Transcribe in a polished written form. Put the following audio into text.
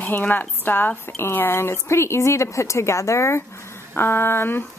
Hang that stuff, and it's pretty easy to put together.